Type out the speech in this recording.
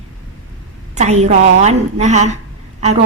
ใจร้อนนะคะ อาร